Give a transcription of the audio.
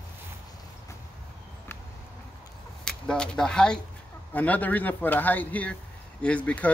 The height, another reason for the height here is because